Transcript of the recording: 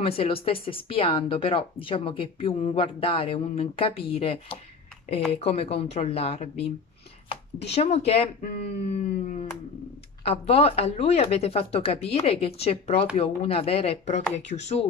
Come se lo stesse spiando, però diciamo che è più un guardare, un capire come controllarvi. Diciamo che a lui avete fatto capire che c'è proprio una vera e propria chiusura.